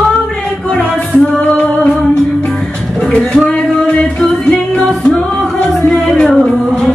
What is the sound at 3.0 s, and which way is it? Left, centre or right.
Music, centre.